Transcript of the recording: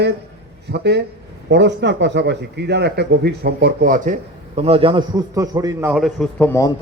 সাথে পড়াশোনার পাশাপাশি ক্রীড়ার একটা গভীর সম্পর্ক আছে। তোমরা জানো, সুস্থ শরীর না হলে সুস্থ মন।